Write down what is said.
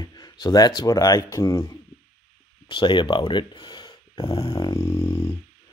So that's what I can say about it.